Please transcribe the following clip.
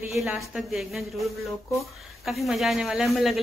ये लास्ट तक देखना जरूर व्लॉग को, काफ़ी मज़ा आने वाला है। मैं लग।